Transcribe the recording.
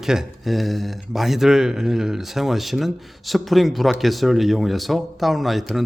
이렇게 많이들 사용하시는 스프링 브라켓을 이용해서 다운라이트는